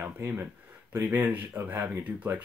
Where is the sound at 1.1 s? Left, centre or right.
Centre.